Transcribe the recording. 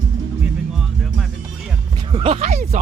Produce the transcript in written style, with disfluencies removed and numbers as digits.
เป็นเงาะ เดือกมาเป็นทุเรียน